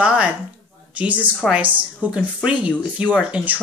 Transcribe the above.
God, Jesus Christ, who can free you if you are in trouble.